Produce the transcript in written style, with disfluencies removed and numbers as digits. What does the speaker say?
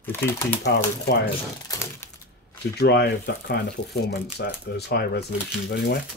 the GPU power required to drive that kind of performance at those high resolutions anyway.